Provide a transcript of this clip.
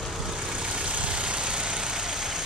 (no speech)